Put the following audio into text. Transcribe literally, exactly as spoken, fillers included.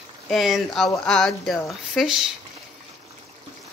And I will add the fish.